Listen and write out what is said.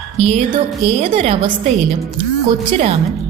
ഏതൊരവസ്ഥയിലും Kochuraman.